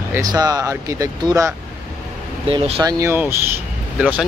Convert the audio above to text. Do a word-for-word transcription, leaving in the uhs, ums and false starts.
Esa arquitectura de los años, de los años.